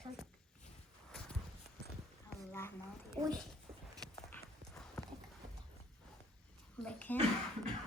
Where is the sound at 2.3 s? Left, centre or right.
Centre.